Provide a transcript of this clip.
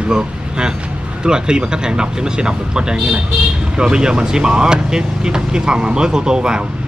Vượt ha, tức là khi mà khách hàng đọc thì nó sẽ đọc được qua trang như này. Rồi bây giờ mình sẽ bỏ cái phần mà mới photo vào.